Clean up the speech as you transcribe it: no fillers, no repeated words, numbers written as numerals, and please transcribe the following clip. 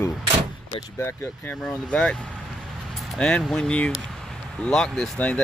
Got your backup camera on the back, and when you lock this thing,